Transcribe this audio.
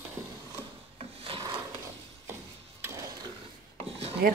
غير.